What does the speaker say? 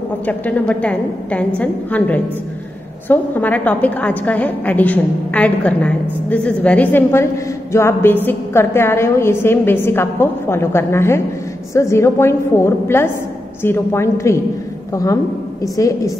Of chapter number 10, tens and hundreds. So हमारा topic आज का है एडिशन, ऐड करना है। This is very simple, जो आप बेसिक करते आ रहे हो ये सेम बेसिक आपको फॉलो करना है। सो 0.4 प्लस 0.3, तो हम इसे इस